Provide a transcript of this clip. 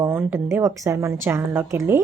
బాగుంటుంది. ఒకసారి మన ఛానల్లోకి వెళ్ళి.